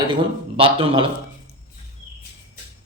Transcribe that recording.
দেখুন বাথরুম ভালো।